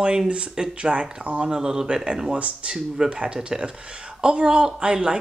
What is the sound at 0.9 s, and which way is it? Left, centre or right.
Speech, right.